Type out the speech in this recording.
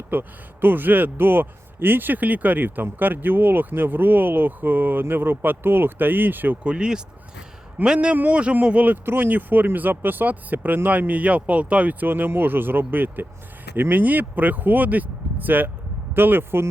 То вже до інших лікарів, там кардіолог, невролог, невропатолог та інші, окуліст, ми не можемо в електронній формі записатися, принаймні я в Полтаві цього не можу зробити. І мені приходиться телефонувати.